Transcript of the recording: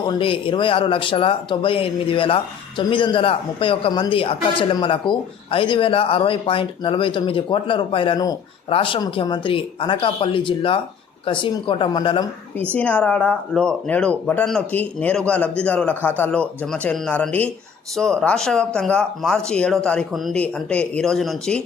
ఉండే 26,98,931 మంది అక్క చెల్లెమ్మలకు 5,060.49 కోట్ల రూపాయలను రాష్ట్ర ముఖ్యమంత్రి అనకాపల్లి జిల్లా కసింకోట మండలం పిసినారాడలో నేడు బటన్ నొక్కి నేరుగా లబ్ధిదారుల ఖాతాల్లో జమ చేయనున్నారండి. సో రాష్ట్ర వ్యాప్తంగా మార్చి 7వ తారీఖు నుండి, అంటే ఈ రోజు నుంచి.